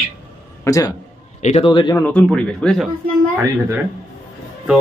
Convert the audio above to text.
আচ্ছা, এটা তো ওদের জন্য নতুন পরিবেশ, বুঝেছো? হাড়ির ভেতরে। তো।